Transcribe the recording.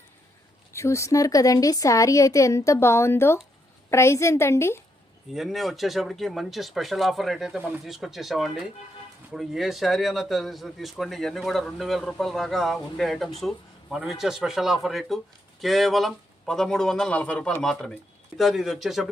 చూస్తున్నారు కదండి, శారీ అయితే ఎంత బాగుందో. ప్రైస్ ఎంతండి? ఇవన్నీ వచ్చేసప్పటికి మంచి special offer rate అయితే మనం తీసుకొచ్చేసామండి. ఇప్పుడు ఏ శారీ అయినా తీసుకోండి, ఇవన్నీ కూడా 2000 రూపాయలు దాకా ఉండే ఐటమ్స్. మనం ఇచ్చే special offer rate కేవలం 1340 రూపాయలు మాత్రమే. మిగతాది ఇది వచ్చేసప్పటికి.